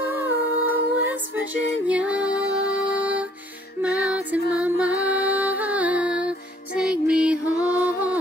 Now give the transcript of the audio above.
West Virginia, Mountain Mama, take me home.